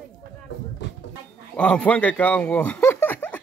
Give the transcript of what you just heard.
Phone kai ka ang bo.